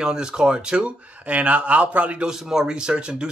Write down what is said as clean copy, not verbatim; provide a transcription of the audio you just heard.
On this card too, and I'll probably do some more research and do